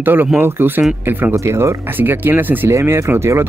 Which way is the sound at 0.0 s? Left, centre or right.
Right.